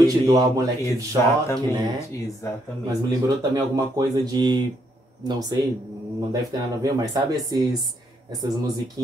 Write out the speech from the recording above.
Do álbum Electric Shock, né? Exatamente. Mas me lembrou também alguma coisa de, não sei, não deve ter nada a ver, mas sabe essas musiquinhas?